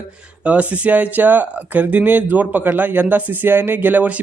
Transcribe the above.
CCIच्या खरेदीने जोर पकडला. यंदा CCIने गेल्या वर्षी.